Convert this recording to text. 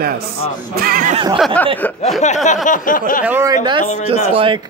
Ness. Elroy Ness, just like.